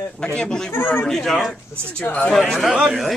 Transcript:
I can't believe we're already here. This is too hot. Really?